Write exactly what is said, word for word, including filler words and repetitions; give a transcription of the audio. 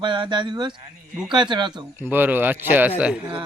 दहा दिवस भुकाच राहतो. बरोबर, अच्छा, असं आहे. हा.